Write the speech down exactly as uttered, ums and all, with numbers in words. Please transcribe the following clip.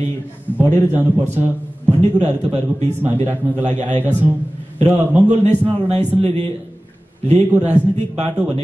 बढेर जानुपर्छ भन्ने कुराहरू तपाईँहरूको बिचमा हामी राख्नको लागि आएका छौँ। र मङ्गोल नेसनल अर्गनाइजेसनले लिएको राजनीतिक बाटो भनेको।